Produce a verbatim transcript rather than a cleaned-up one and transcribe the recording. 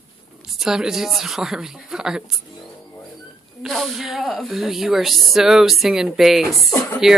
It's time to do some harmony parts. No, you're up. Ooh, you are so singing bass. You're